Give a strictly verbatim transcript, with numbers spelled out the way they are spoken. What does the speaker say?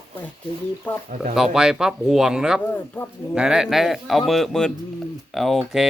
ไปทีนี้พับ ต่อไปพับห่วงนะครับ เออพับ ไหนไหนไหนเอามือมือ โอเค